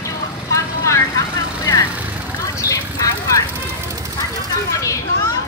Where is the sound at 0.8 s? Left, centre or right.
Left.